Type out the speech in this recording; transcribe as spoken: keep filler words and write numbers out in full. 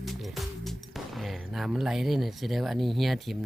นี่ แหมน้ำมันไหลได้เนี่ยแสดงว่าอันนี้เหี่ยถิ่ม